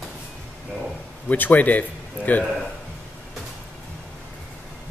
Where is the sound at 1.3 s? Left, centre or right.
Left.